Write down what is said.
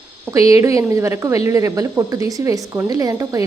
ఒక 7-8 వరకు వెల్లుల్లి రెబ్బలు పొట్టు తీసి వేసుకోండి, లేదంటే ఒక